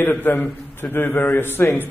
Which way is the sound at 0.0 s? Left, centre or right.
Left.